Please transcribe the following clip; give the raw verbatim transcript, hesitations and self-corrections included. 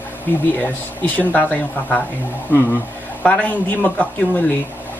B B S is yung tatay yung kakain. Mm. Para hindi mag-accumulate.